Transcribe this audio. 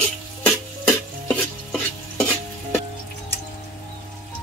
(no speech)